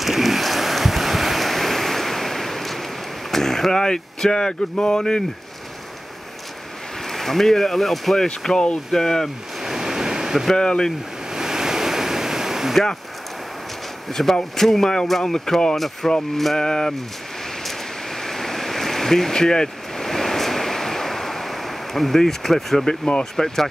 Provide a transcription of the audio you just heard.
Right, good morning. I'm here at a little place called the Birling Gap. It's about 2 miles round the corner from Beachy Head. And these cliffs are a bit more spectacular.